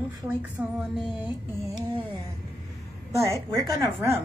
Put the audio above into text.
Flakes on it, yeah. But we're gonna room.